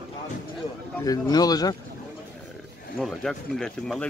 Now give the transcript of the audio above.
Ne olacak? Ne olacak? Milletin malı.